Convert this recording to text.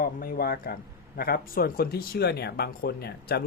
ไม่ว่ากันนะครับ ส่วนคนที่เชื่อเนี่ยบางคนเนี่ยจะ